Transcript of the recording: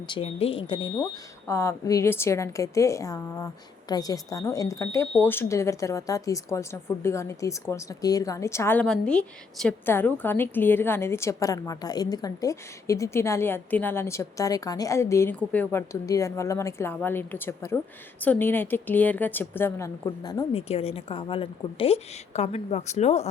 చేయండి. ఇంకా నేను వీడియోస్ చేయడానికైతే ట్రై చేస్తాను. ఎందుకంటే పోస్ట్ డెలివరీ తర్వాత తీసుకోవాల్సిన ఫుడ్ కానీ, తీసుకోవాల్సిన కేర్ కానీ చాలామంది చెప్తారు, కానీ క్లియర్గా అనేది చెప్పరనమాట. ఎందుకంటే ఇది తినాలి, అది తినాలని చెప్తారే కానీ అది దేనికి ఉపయోగపడుతుంది, దానివల్ల మనకి లాభాలు ఏంటో చెప్పరు. సో నేనైతే క్లియర్గా చెప్దామని అనుకుంటున్నాను. మీకు ఎవరైనా కావాలనుకుంటే కామెంట్ బాక్స్లో.